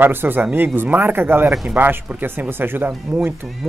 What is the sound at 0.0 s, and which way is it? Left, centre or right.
Speech, right.